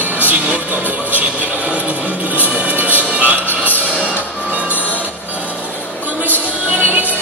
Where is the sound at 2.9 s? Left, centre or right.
Right.